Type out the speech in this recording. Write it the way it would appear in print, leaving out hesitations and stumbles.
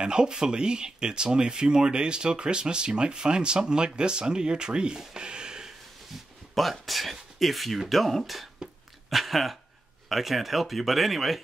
And hopefully, it's only a few more days till Christmas, you might find something like this under your tree. But if you don't, I can't help you. But anyway,